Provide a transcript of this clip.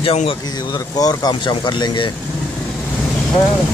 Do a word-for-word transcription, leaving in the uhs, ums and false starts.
जाऊंगा किसी उधर और काम शाम कर लेंगे। हाँ।